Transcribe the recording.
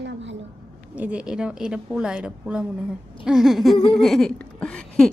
না ভালো। এই যে এটা এটা পোলা, এটা পোলা মনে হয়।